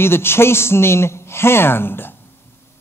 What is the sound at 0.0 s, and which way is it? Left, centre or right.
A man's voice, left.